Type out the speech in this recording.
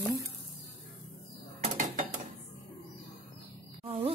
Lalu.